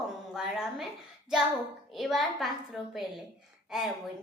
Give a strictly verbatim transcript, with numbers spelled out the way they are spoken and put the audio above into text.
গঙ্গারামে, যা হোক এবার পাত্র পেলে। এমন।